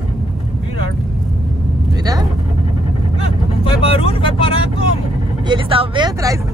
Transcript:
Virar. Virar? Não, não faz barulho, vai parar como? E eles estavam bem atrás.